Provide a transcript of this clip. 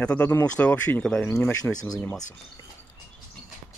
Я тогда думал, что я вообще никогда не начну этим заниматься.